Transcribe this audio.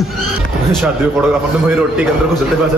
शादी में फोटोग्राफर ने भाई रोटी के अंदर घुसते।